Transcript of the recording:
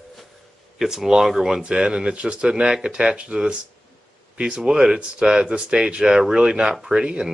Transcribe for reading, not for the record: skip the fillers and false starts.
Get some longer ones in, and it's just a neck attached to this piece of wood. It's at this stage really not pretty, and